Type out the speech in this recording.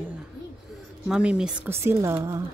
Mamimiss ko sila.